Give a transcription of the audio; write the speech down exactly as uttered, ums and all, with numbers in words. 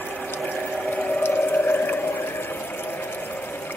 (no speech)